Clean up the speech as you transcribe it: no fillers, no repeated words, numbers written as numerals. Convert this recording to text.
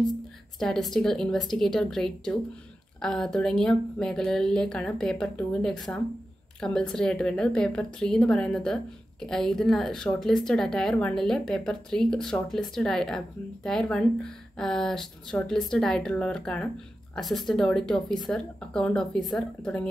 Statistical Investigator Grade 2 തുടങ്ങിയ മേഖലകളിലേക്കാണ് paper 2-ന്റെ exam compulsory ആയിട്ട് വേണ്ടത്. പേപ്പർ 3 എന്ന് പറയുന്നത് ഇതിന് short listed tyre 1-ലെ paper 3 short listed, tier 1 short listed ആയിട്ടുള്ളവർക്കാണ്. Assistant Audit Officer, Account Officer തുടങ്ങിയ.